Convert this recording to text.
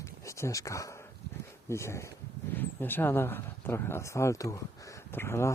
Ścieżka dzisiaj mieszana, trochę asfaltu, trochę lasu.